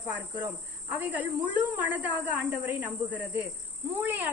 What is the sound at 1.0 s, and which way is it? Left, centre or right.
Speech, right.